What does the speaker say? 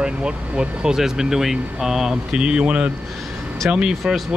And what Jose has been doing. You want to tell me first what